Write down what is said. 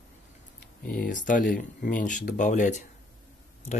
И стали меньше добавлять.